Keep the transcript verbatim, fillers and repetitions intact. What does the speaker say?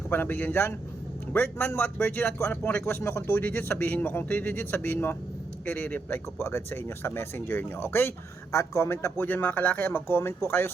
Ko pa nabigyan dyan. Birthman mo at virgin at kung ano pong request mo, kung two digits, sabihin mo. Kung three digits, sabihin mo. I-reply ko po agad sa inyo sa messenger nyo. Okay? At comment na po dyan mga kalaki. Mag-comment po kayo.